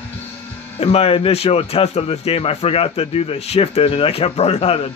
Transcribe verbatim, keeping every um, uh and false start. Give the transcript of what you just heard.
In my initial test of this game, I forgot to do the shifting and I kept running out of